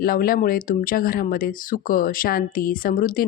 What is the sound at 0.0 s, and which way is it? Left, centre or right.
Speech, left.